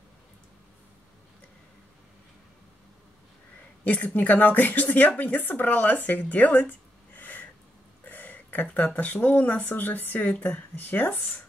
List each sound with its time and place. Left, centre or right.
3.8 s a woman's voice: left
8.1 s a sound: left
8.8 s a woman's voice: left